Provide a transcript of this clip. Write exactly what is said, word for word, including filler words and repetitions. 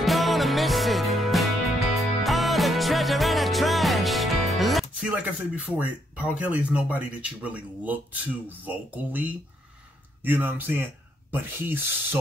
Gonna miss it. All the treasure and the trash. See, like I said before, Paul Kelly is nobody that you really look to vocally. You know what I'm saying? But he's so